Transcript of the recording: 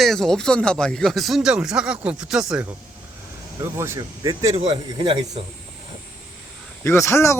에서 없었나봐. 이거 순정을 사갖고 붙였어요. 여기 보세요. 내 때리고 그냥 있어. 이거 살라고.